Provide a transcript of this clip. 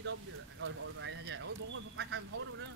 ដុំទៀតបងប្អូនឯងថាអូយបងអើយបាយហើយរហូតនោះ។